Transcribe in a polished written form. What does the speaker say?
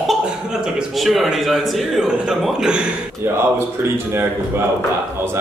That took us Sugar in his own cereal. Don't mind it. Yeah, I was pretty generic as well, but I was